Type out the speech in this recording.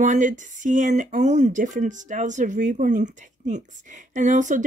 Wanted to see and own different styles of reborning techniques and also